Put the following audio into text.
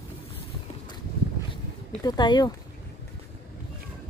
Dito tayo.